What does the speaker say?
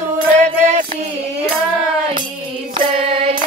सुरग की राही से।